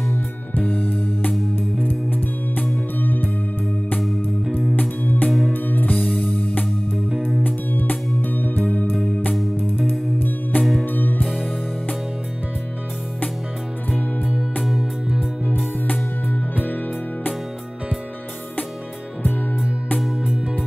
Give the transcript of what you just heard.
(no speech)